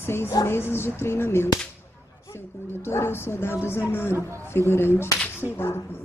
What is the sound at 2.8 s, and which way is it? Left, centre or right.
Speech, left.